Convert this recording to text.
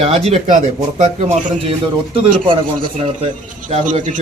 രാജിവെക്കാതെ പുറത്താക്കുക മാത്രം ചെയ്യുന്ന ഒരു ഒത്തുതീർപ്പാണ് കോൺഗ്രസിനകത്ത് രാഹുൽ.